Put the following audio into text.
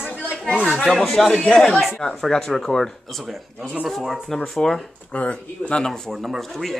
Ooh, double shot again. I forgot to record. That's okay. That was number 4. Number 4? Or not number 4. Number 3.